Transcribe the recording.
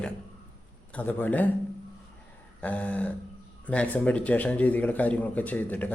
അതുപോലെ maximum meditation രീതികൾ കാര്യങ്ങളൊക്കെ ചെയ്തിട്ട്.